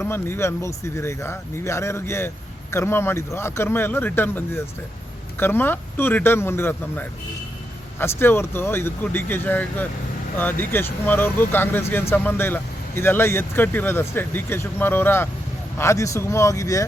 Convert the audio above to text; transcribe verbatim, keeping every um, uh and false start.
ಕರ್ಮ ನೀವೇ ಅನುಭವಿಸ್ತಿದ್ದೀರ ಈಗ. ನೀವು ಯಾರ್ಯಾರಿಗೆ ಕರ್ಮ ಮಾಡಿದ್ರು ಆ ಕರ್ಮ ಎಲ್ಲ ರಿಟರ್ನ್ ಬಂದಿದೆ ಅಷ್ಟೇ. ಕರ್ಮ ಟು ರಿಟರ್ನ್ ಮುನಿರತ್ನಂ ನಾಯ್ಡು ಅಷ್ಟೇ ಹೊರತು ಇದಕ್ಕೂ D K Shah D K Shivakumar ಅವ್ರಿಗೂ ಕಾಂಗ್ರೆಸ್ಗೆ ಏನು ಸಂಬಂಧ ಇಲ್ಲ. ಇದೆಲ್ಲ ಎತ್ಕಟ್ಟಿರೋದಷ್ಟೇ. ಡಿ ಕೆ ಶಿವಕುಮಾರ್ ಅವರ ಹಾದಿ ಸುಗಮವಾಗಿದೆ.